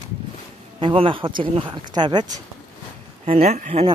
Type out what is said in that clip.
ها هما خوتي الكتابات. هنا.